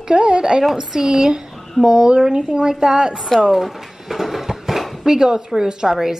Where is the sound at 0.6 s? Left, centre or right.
Centre.